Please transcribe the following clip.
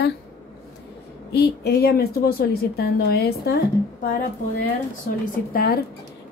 Y ella me estuvo solicitando esta para poder solicitar.